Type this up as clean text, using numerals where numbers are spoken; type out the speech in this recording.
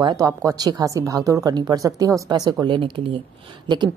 है तो आपको अच्छी खासी भागदौड़ करनी पड़ सकती है उस पैसे को लेने के लिए, लेकिन।